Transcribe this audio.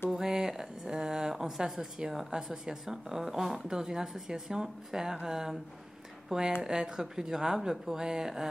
Pourrait, en s'association, dans une association, pourrait être plus durable, pourrait.